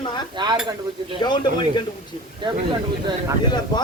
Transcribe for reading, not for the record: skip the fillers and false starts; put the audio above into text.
யாரு கண்டுபிடிச்சது? கவுண்டமணி கண்டுபிடிச்சது. எப்படி கண்டுபிடிச்சாரு? இதுல.